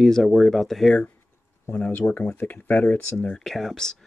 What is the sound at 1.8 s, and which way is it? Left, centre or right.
Speech, left.